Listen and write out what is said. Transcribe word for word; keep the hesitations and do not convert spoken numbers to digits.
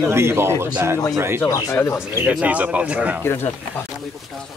Leave all of that, right? Get these up off the ground.